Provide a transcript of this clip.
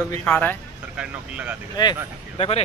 भी खा रहा है। सरकारी नौकरी लगा देगा। ए देखो रे।